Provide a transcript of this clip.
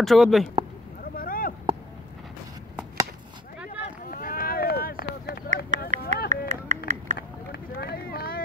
शौकत भाई।